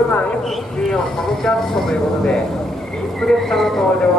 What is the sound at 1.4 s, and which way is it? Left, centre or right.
Speech, centre.